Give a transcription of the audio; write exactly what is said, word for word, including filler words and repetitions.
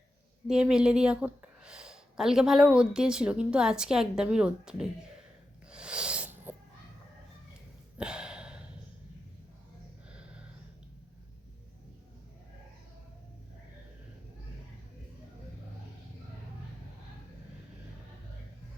দিয়ে মেলে দিই এখন। কালকে ভালো রোদ দিয়েছিল, কিন্তু আজকে একদমই রোদ নেই।